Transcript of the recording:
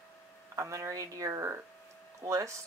I'm going to read your list.